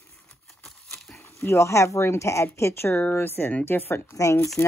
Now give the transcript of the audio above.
You'll have room to add pictures and different things.